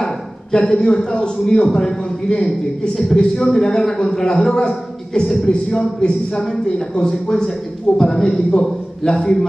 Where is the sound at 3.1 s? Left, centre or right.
Centre.